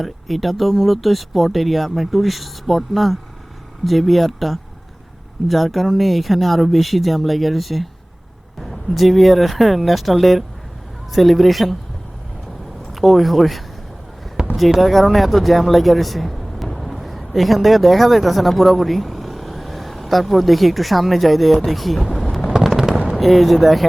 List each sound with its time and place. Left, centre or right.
0.0 s speech: centre
12.9 s speech: centre
14.4 s a sound: centre
14.8 s speech: centre
22.1 s a sound: centre
22.4 s fireworks: centre
23.1 s speech: centre